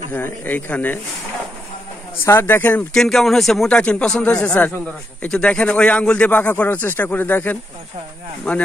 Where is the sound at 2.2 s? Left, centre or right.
Left.